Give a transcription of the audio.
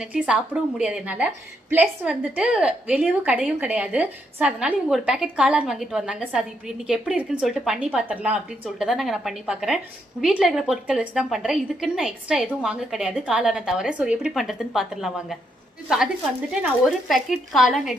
சாப்பிடவும் முடியாது என்னால். ப்ளஸ் வந்துட்டு வெளியவும் கடையும் கிடையாது. ஸோ அதனால இவங்க ஒரு பேக்கெட் காளான் வாங்கிட்டு வந்தாங்க. ஸோ அது இப்படி இன்னைக்கு எப்படி இருக்குன்னு சொல்லிட்டு பண்ணி பார்த்துடலாம் அப்படின்னு சொல்லிட்டு தான் நான் பண்ணி பார்க்குறேன். வீட்டில் இருக்கிற பொருட்கள் வச்சு தான் பண்ணுறேன். இதுக்குன்னு நான் எக்ஸ்ட்ரா எதுவும் வாங்க கிடையாது காளானை தவிர. ஸோ எப்படி பண்ணுறதுன்னு பார்த்துடலாம் வாங்க. இப்போ அதுக்கு வந்துட்டு நான் ஒரு பேக்கெட் காளான்.